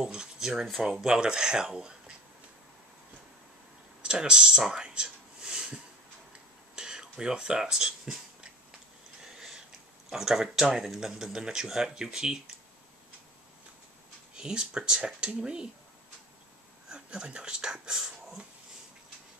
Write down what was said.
You're in for a world of hell. Stand aside. Or you're first. I'd rather die than let you hurt Yuki. He's protecting me? I've never noticed that before.